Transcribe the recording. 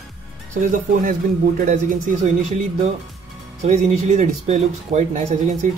So guys, the phone has been booted, as you can see. So guys, initially the display looks quite nice. As you can see,